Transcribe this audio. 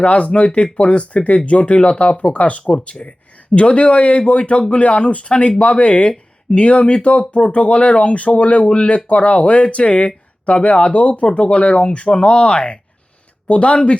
রাজনৈতিক পরিস্থিতির জটিলতা প্রকাশ করছে। যদিও এই বৈঠকগুলি আনুষ্ঠানিকভাবে নিয়মিত প্রোটোকলের অংশ বলে উল্লেখ করা হয়েছে, তবে আদৌ প্রোটোকলের অংশ নয়। প্রধান।